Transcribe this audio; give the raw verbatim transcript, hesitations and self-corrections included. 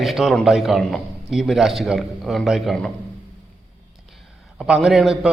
അരിഷ്ടതകളുണ്ടായി കാണണം, ഈ രാശിക്കാർക്ക് ഉണ്ടായി കാണണം. അപ്പം അങ്ങനെയാണ് ഇപ്പോൾ.